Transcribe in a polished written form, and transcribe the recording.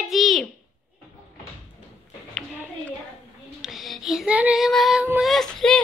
Иди. И нарываю мысли.